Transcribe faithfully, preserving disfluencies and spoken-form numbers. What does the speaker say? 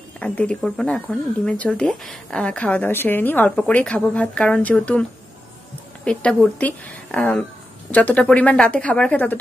আর দেরি করবো না, এখন ডিমের ঝোল দিয়ে খাওয়া দাওয়া সেরে নিই। অল্প করেই খাবো ভাত, কারণ যেহেতু পেটটা ভর্তি, যতটা পরিমাণ রাতে খাবার খাই ততটা।